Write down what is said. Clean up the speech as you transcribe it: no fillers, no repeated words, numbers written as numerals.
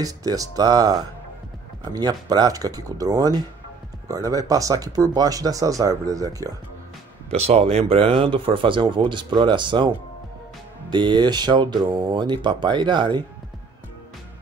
Testar a minha prática aqui com o drone. Agora vai passar aqui por baixo dessas árvores aqui, ó. Pessoal, lembrando, for fazer um voo de exploração, deixa o drone para pairar, hein?